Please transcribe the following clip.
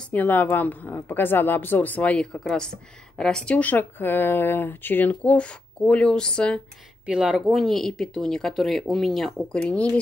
Сняла вам, показала обзор своих как раз растюшек, черенков, колеуса, пеларгонии и петунии, которые у меня укоренились.